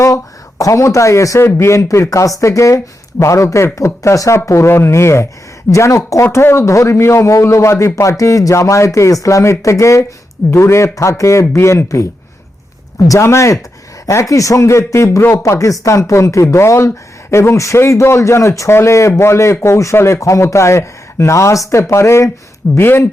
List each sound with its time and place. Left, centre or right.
0.6 s speech: left
13.1 s speech: left